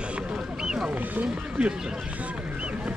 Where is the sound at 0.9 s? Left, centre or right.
Right.